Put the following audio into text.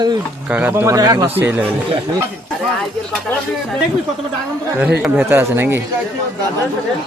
কাকার দোকানটা কিন্তু সেই লেভেলে। ভেতর আছে নাকি?